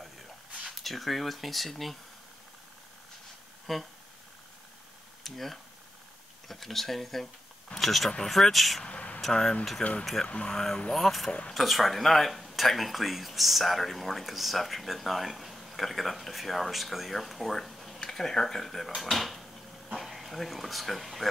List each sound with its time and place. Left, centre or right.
0.7 s speech: centre
3.7 s speech: centre
5.2 s speech: centre
8.8 s a sound: left
9.2 s speech: centre
9.8 s speech: left
10.5 s speech: centre